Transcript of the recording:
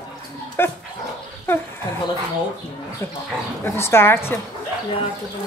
Ik kan het wel even omhoog doen. Even een staartje. Ja, ik heb een